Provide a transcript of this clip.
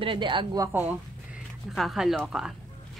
De agua ko. Nakakaloka.